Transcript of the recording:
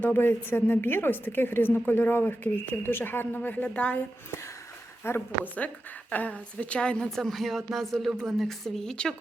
Подобається набір ось таких різнокольорових квітів. Дуже гарно виглядає. Гарбузик. Звичайно, це моя одна з улюблених свічок.